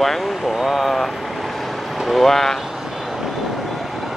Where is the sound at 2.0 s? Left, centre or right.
Centre.